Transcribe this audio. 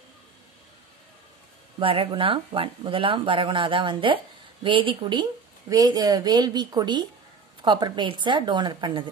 வரகுணா 1, முதலாம் வரகுணா தான் வந்து வேள்வி கொடி காப்பர் பிளேட்ஸை டோனர் பண்ணது.